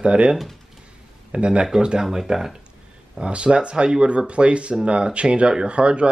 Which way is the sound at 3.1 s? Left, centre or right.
Right.